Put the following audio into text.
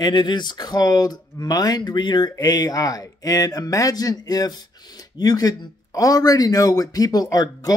And it is called MindReader AI. And imagine if you could already know what people are